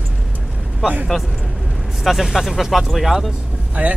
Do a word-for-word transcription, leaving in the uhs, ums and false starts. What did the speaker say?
Pá, está, está sempre, está sempre com as quatro ligadas. Ah, é?